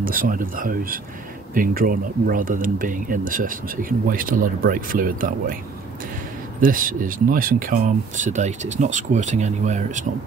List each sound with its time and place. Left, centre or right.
0.0 s speech: right
6.6 s speech: right